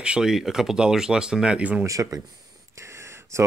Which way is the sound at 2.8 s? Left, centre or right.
Right.